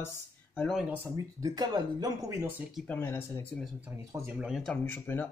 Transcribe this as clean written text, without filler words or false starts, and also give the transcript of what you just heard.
À Lorient grâce à un but de Cavalli, l'homme providentiel qui permet à la Ajaccio de terminer troisième. Lorient termine le championnat.